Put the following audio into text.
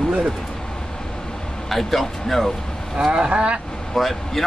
Rid of it? I don't know. Uh-huh. But you know.